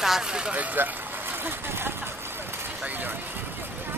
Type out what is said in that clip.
Fantastico. Eh già. How you doing?